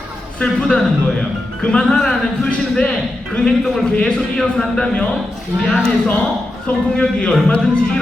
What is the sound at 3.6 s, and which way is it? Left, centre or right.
Speech, centre.